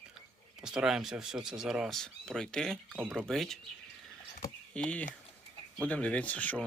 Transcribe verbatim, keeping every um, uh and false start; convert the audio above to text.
Постараємося все це зараз пройти, обробити і будемо дивитися, що.